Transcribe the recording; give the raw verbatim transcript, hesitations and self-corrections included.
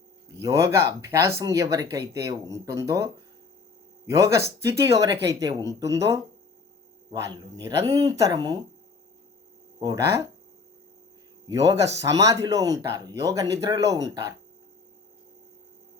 యోగ అభ్యాసం ఎవరికైతే ఉంటుందో, యోగ స్థితి ఎవరికైతే ఉంటుందో వాళ్ళు నిరంతరము కూడా యోగ సమాధిలో ఉంటారు, యోగ నిద్రలో ఉంటారు.